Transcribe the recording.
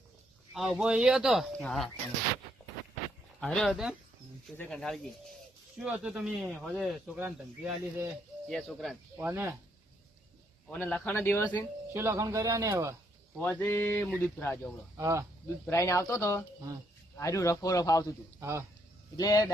આ ઉભો એ હતો. હા. અરે હતો. શું છે કંટાળજી? શું હતું? તમે હવે છોકરાને ધમકી આલી છે? એ છોકરાને. કોને? ઓને લખાણા દિવસ. શું લખણ કર્યા ને હવે? હોજે હું દૂધ ભરાવા ગયો. હા. દૂધ ભરાઈને આવતો હતો. હા. આર્યું રફો રફ આવતું હતું. હા. એટલે.